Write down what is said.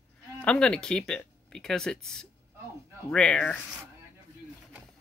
I'm going to keep it because it's rare.